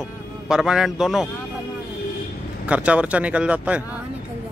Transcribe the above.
Permanent दोनों? खर्चा वर्चा निकल जाता है?